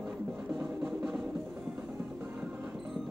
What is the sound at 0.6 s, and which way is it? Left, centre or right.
Music, centre.